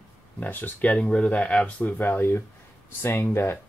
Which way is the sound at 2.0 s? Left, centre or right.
Left.